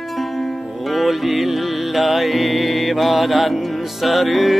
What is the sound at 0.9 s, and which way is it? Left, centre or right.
Music, centre.